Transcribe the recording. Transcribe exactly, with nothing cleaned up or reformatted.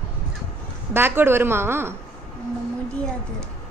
Backward வருமா? முடியாது.